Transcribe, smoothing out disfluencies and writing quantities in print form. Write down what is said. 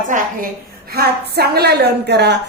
आहे. हा चांगला लर्न करा.